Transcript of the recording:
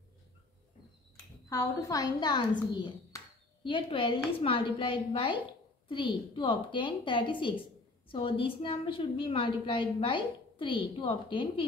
How to find the answer here? Here 12 is multiplied by 3 to obtain 36. So this number should be multiplied by 3 to obtain